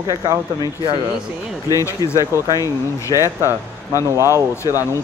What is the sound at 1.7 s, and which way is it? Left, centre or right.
Speech, left.